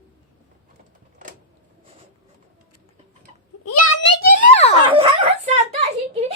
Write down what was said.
Ya ne geliyor? Sallama sandalye gibi.